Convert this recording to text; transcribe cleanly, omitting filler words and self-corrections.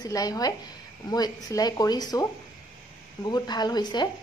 চিলাই হয়। মই চিলাই কৰিছোঁ, বহুত ভাল হৈছে।